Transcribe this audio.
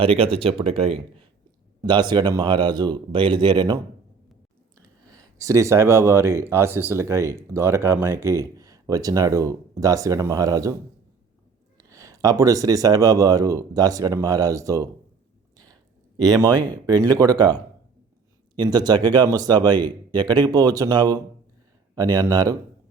హరికథ చెప్పుటకై దాసగణు మహారాజు బయలుదేరెను. శ్రీ సాయిబాబా వారి ఆశీస్సులకై ద్వారకామాయికి వచ్చినాడు దాసగణు మహారాజు. అప్పుడు శ్రీ సాయిబాబా వారు దాసగణు మహారాజుతో, ఏమోయ్ పెండ్లి కొడుక, ఇంత చక్కగా ముస్తాబాయి ఎక్కడికి పోవచ్చున్నావు అని అన్నారు.